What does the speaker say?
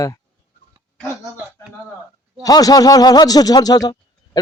হর, হর, হর, হর, হর, হর, হর, হর।